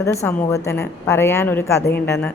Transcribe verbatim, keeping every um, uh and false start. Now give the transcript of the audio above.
സമൂഹത്തിന് പറയാനൊരു കഥയുണ്ടെന്ന്.